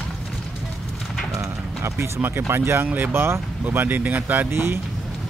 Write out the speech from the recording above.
Api semakin panjang lebar berbanding dengan tadi.